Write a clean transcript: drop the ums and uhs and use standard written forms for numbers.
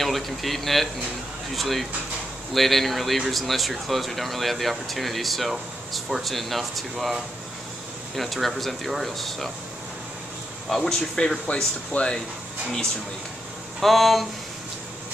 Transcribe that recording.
Able to compete in it, and usually late inning relievers, unless you're a closer, don't really have the opportunity. So I was fortunate enough to represent the Orioles. So, What's your favorite place to play in the Eastern League?